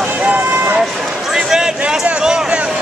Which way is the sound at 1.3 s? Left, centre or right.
Centre.